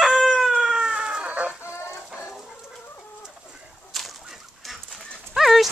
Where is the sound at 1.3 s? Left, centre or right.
Right.